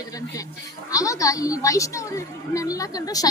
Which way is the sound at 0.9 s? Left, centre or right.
Centre.